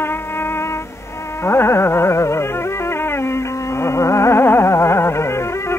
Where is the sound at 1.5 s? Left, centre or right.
Left.